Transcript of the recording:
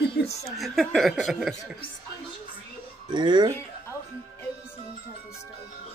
Some Skittles. Yeah. And I'll eat every single type of store.